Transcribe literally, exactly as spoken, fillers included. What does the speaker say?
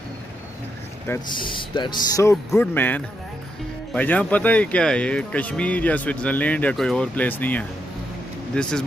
That's that's so good, man. भाईजान, पता है क्या है, ये कश्मीर या स्विट्ज़रलैंड या कोई और प्लेस नहीं है। This is.